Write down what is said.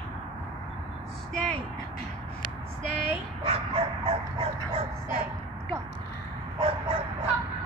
Stay. Stay. Stay. Go.